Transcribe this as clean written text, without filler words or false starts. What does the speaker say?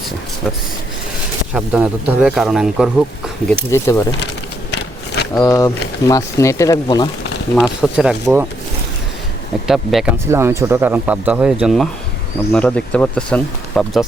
বাস, সাবধানে ধরতে হবে, কারণ অ্যাঙ্কর হুক গেঁথে যেতে পারে। মাছ নেটে রাখবো না, মাছ হচ্ছে রাখবো একটা ব্যাগ আনছিলাম আমি ছোটো, কারণ পাবদা হয় এই জন্য। আপনারা দেখতে পাচ্ছেন পাবদা।